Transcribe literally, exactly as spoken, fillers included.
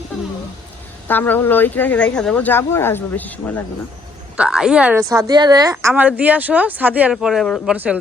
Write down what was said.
তা আমরা হলো ইকরাকে রেখা যাবো, যাবো আর আসবো, বেশি সময় লাগবে না। তা ইয়ার সাদিয়ারে আমার দিয়ে আসো, সাদিয়ার পরে বড়।